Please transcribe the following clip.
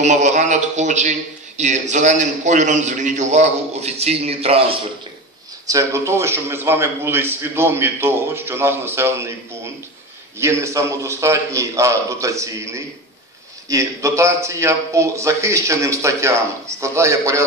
Вага надходжень і зеленим кольором, зверніть увагу, офіційні трансферти. Це до того, щоб ми з вами були свідомі того, що наш населений пункт є не самодостатній, а дотаційний. І дотація по захищеним статтям складає порядка.